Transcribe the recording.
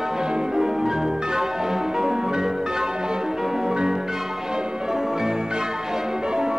(no speech)